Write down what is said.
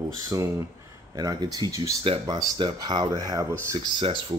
Soon, and I can teach you step by step how to have a successful